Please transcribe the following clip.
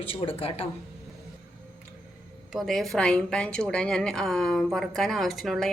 ഒഴിച്ച് കൊടുക്കാം കേട്ടോ. അപ്പോൾ അതേ ഫ്രൈങ് പാൻ ചൂടാൻ ഞാൻ വറുക്കാൻ ആവശ്യത്തിനുള്ള